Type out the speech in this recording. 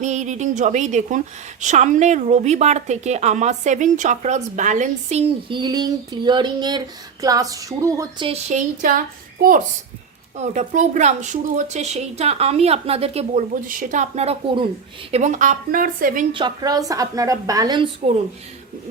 এই রিডিং যবেই দেখুন, সামনের রবিবার থেকে আমার 7 চাক্রাস ব্যালেন্সিং, হিলিং, ক্লিয়ারিংয়ের ক্লাস শুরু হচ্ছে। সেইটা কোর্স, ওটা প্রোগ্রাম শুরু হচ্ছে, সেইটা আমি আপনাদেরকে বলবো যে সেটা আপনারা করুন এবং আপনার 7 চাক্রাস আপনারা ব্যালেন্স করুন।